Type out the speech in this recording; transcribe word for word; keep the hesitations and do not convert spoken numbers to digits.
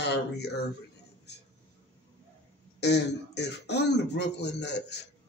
Kyrie Irving is. And if I'm the Brooklyn Nets,